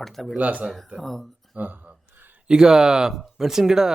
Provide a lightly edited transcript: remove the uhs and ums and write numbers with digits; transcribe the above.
ಹೊಡ್ತಾ ಬೀಳುತ್ತೆ. ಲಾಸ್ ಆಗುತ್ತೆ. ಹೌದು. ಈಗ ಮೆಣಸಿನ ಗಿಡ.